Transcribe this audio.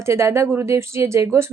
દાદા ગુરુદેવશ્રીએ જયઘોષ.